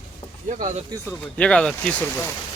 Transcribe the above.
1030 रुपये. 1030 रुपये.